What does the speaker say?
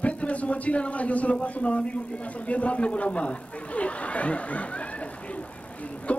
Présteme su mochila nomás, yo se lo paso a unos amigos que pasan bien rápido por la más.